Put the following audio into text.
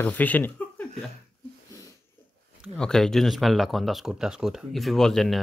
Like a fish, innit? Yeah. Okay, it doesn't smell like one. That's good. That's good. If it was, then.